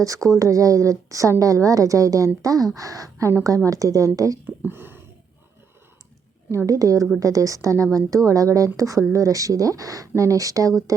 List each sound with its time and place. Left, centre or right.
0.0 s a woman's voice: right
4.4 s a sound: right
6.5 s a woman's voice: right